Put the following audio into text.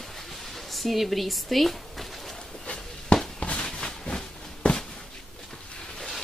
Серебристый.